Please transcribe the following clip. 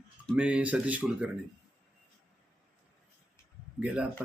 मी सतीश कुलकर्णी. गेल्या